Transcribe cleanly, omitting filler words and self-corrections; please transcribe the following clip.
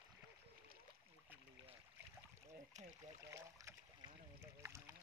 ஊசி இல்லையா? டேய் கேட்க நானும் உள்ளே போயிட்டேன்னா.